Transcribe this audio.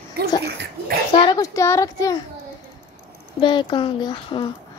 सारा कुछ तैयार रखते हैं। बैग कहाँ गया? हाँ।